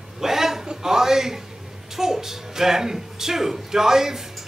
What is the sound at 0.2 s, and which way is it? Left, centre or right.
Chuckle, centre.